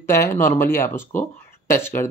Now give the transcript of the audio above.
है नॉर्मली आप उसको टच कर।